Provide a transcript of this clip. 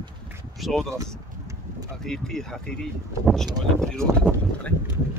Uchta odras. Haqiqiy, haqiqiy chiroyli природа. Qarang.